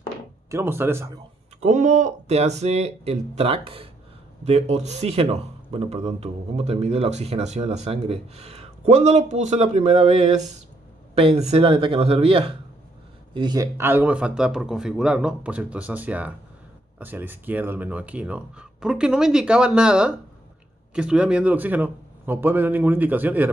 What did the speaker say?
Quiero mostrarles algo. ¿Cómo te hace el track de oxígeno? Bueno, perdón, tú, ¿cómo te mide la oxigenación en la sangre? Cuando lo puse la primera vez, pensé la neta que no servía. Y dije, algo me falta por configurar, ¿no? Por cierto, es hacia la izquierda el menú aquí, ¿no? Porque no me indicaba nada que estuviera midiendo el oxígeno. No puede medir ninguna indicación y de